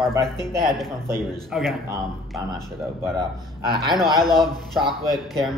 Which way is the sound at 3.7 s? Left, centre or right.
Centre.